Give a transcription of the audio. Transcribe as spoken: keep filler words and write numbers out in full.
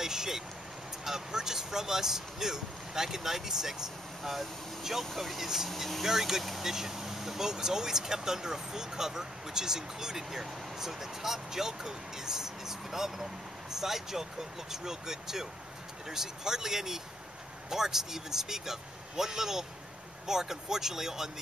Shape. Uh, purchased from us new back in ninety-six. Uh, the gel coat is in very good condition. The boat was always kept under a full cover, which is included here. So the top gel coat is, is phenomenal. The side gel coat looks real good too. And there's hardly any marks to even speak of. One little mark, unfortunately, on the